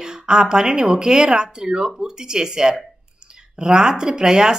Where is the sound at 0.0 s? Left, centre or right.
Centre.